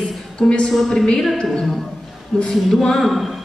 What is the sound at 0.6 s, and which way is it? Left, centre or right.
Speech, centre.